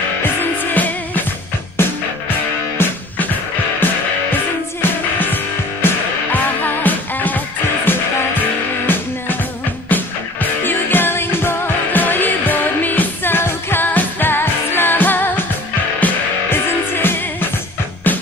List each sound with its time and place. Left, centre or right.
0.2 s music: left
4.8 s music: left
9.8 s music: left